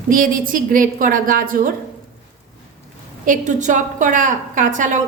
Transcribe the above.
দিয়ে দিচ্ছি গ্রেট করা গাজর, একটু চপ করা কাঁচা লঙ্কা।